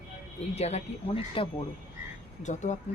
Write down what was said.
এই জায়গাটি অনেকটা বড়। যত আপনি।